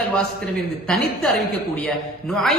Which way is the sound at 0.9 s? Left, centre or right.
Centre.